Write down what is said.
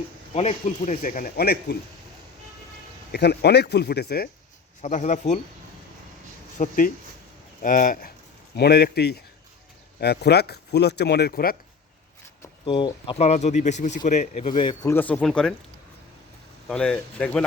অনেক ফুল ফুটেছে এখানে, অনেক ফুল, এখানে অনেক ফুল ফুটেছে, সাদা সাদা ফুল। সত্যি মনের একটি খোরাক, ফুল হচ্ছে মনের খোরাক। তো আপনারা যদি বেশি বেশি করে এভাবে ফুল গাছ রোপণ করেন তাহলে দেখবেন।